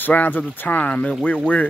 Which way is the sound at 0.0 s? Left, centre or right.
Left.